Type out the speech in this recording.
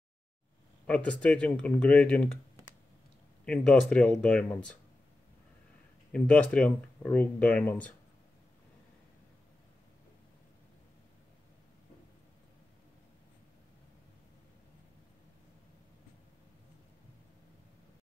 Attesting and grading industrial diamonds. Industrial rough diamonds.